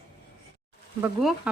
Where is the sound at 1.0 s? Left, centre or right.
Centre.